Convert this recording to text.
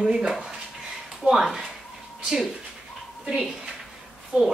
We go. 1, 2, 3, 4.